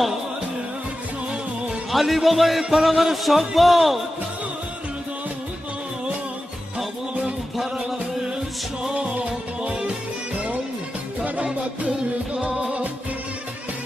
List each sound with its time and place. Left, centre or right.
1.9 s speech: centre
7.5 s music: centre
8.9 s music: right
11.2 s music: right
12.4 s music: centre